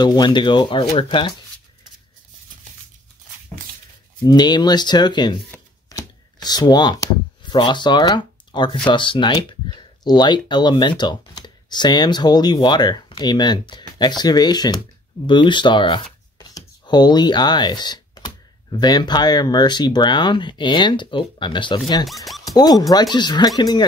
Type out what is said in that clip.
The Wendigo artwork pack. Nameless Token. Swamp. Frost Aura. Arkansas Snipe. Light Elemental. Sam's Holy Water. Amen. Excavation. Boost Aura. Holy Eyes. Vampire Mercy Brown. And, oh, I messed up again. Oh, Righteous Reckoning.